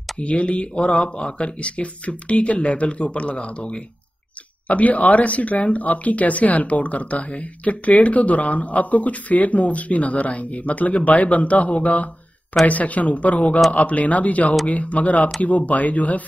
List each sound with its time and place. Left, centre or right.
0.2 s speech: left
4.6 s speech: left